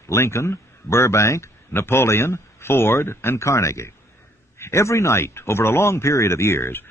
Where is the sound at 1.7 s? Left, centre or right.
Left.